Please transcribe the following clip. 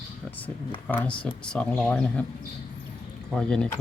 80 100 10 200 นะครับ คอยเย็นอีก